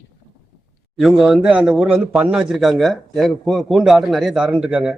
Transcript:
இவங்க வந்து அந்த ஊரில் வந்து பண்ண வச்சுருக்காங்க. எனக்கு கூண்டு ஆர்டர் நிறைய தரேன்னு இருக்காங்க.